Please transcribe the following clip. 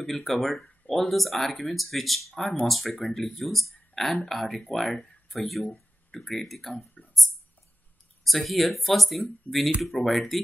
We will cover all those arguments which are most frequently used and are required for you to create the countplots. So here, first thing, we need to provide the